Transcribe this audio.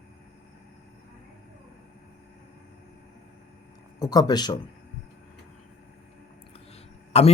Occupation. আমি।